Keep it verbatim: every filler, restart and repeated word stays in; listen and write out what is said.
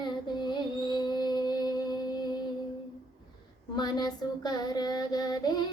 ಮನಸ್ಸು ಕರಗದೆ.